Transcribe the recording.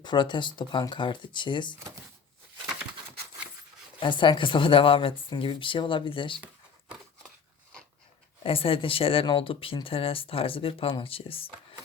Protesto pankartı çiz. Sen kasaba devam etsin gibi bir şey olabilir. En sevdiğin şeylerin olduğu Pinterest tarzı bir pano çiz.